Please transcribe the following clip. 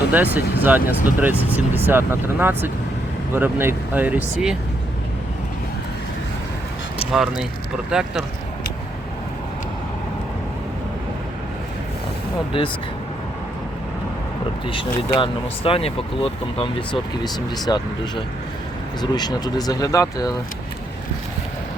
110, задня 130 70 на 13, виробник IRC. Гарний протектор. Так, ну, диск практично в ідеальному стані, по колодкам там відсотків 80, не дуже зручно туди заглядати, але.